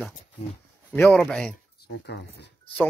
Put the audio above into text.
140. 140.